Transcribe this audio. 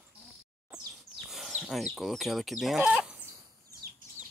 Aí, coloquei ela aqui dentro.